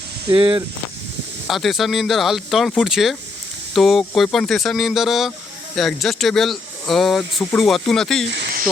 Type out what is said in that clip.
એ આ થ્રેસરની અંદર હાલ 3 ફૂટ છે. તો કોઈપણ થ્રેસરની અંદર એડજસ્ટેબલ સુપડું હોતું નથી. તો.